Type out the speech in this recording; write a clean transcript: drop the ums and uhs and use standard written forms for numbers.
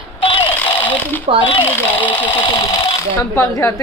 अगर तुम पार्क में जा रहे हो तो हम पार्क जाते।